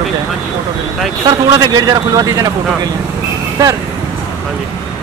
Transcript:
हाँ जी, sir थोड़ा सा गेट जरा खुलवा दीजिए ना फोटो के लिए सर। हाँ जी।